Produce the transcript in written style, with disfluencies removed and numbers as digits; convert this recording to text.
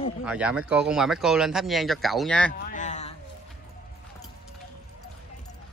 Dạ mấy cô, con mời mấy cô lên thắp nhang cho cậu nha.